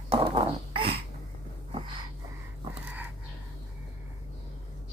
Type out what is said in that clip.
(no speech)